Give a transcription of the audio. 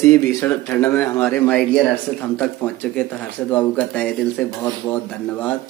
इसी भीषण ठंड में हमारे my dear हर्षित हम तक पहुंच चुके, तो हर्षित बाबू का तहे दिल से बहुत बहुत धन्यवाद।